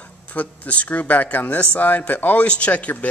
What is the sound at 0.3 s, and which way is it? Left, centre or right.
Speech, left.